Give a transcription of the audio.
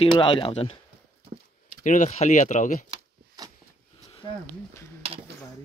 तिनीहरू अहिले आउँछन्। तिनीहरू त खाली यात्रा हो कि।